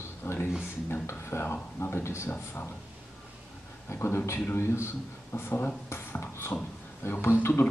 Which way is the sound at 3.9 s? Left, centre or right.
Left.